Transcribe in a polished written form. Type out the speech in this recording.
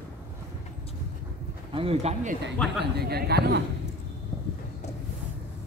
Hai người cánh kìa chạy cánh mà.